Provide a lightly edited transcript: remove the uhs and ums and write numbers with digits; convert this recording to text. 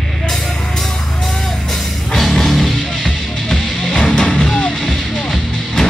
(no speech)